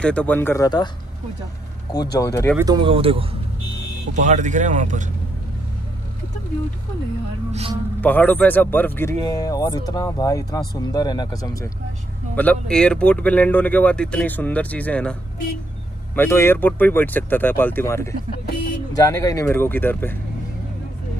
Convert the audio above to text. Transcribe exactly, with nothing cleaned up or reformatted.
तो बंद कर रहा था, कूद जाओ इधर। अभी तुम वो देखो, वो पहाड़ दिख रहे हैं वहां पर, कितना ब्यूटीफुल है यार मम्मा। पहाड़ों पे ऐसा बर्फ गिरी है और इतना भाई इतना सुंदर है ना कसम से। मतलब एयरपोर्ट पे लैंड होने के बाद इतनी सुंदर चीजें हैं ना, मैं तो एयरपोर्ट पे ही बैठ सकता था पालती मार के, जाने का ही नहीं मेरे को किधर पे।